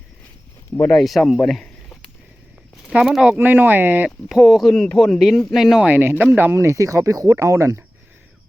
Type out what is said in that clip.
บ่ได้ซ้ำบ่นี่ ถ้ามันออกน้อยๆ โผล่ขึ้นพ้นดินน้อยๆ นี่ ดำๆ นี่ ที่เขาไปขุดเอานั่น